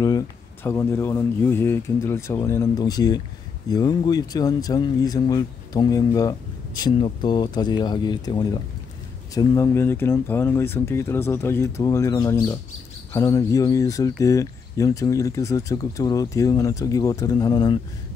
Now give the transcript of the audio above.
타고 내려오는 유해균들을 잡아내는 동시에 연구 입증한 장미생물 동맹과 친목도 다져야 하기 때문이다. 점막 면역계는 반응의 성격에 따라서 다시 두 갈래로 나뉜다. 하나는 위험이 있을 때 염증을 일으켜서 적극적으로 대응하는 쪽이고, 다른 하나는